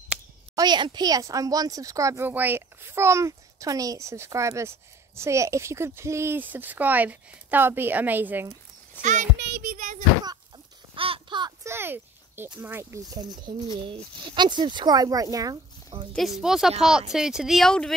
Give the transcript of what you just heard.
Oh yeah, and PS, I'm one subscriber away from 20 subscribers. So yeah, if you could please subscribe, that would be amazing. So, yeah. And maybe there's a part two. It might be continued. And subscribe right now. This was a part two to the old video.